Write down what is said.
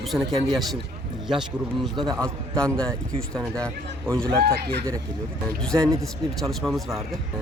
Bu sene kendi yaş grubumuzda ve alttan da 2-3 tane daha oyuncular takviye ederek geliyorduk. Yani düzenli, disiplinli bir çalışmamız vardı.